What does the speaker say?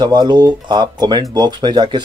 सवाल हो आप कमेंट बॉक्स में जाके।